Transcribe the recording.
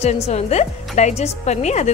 வந்து டைஜஸ்ட் பண்ணி அது.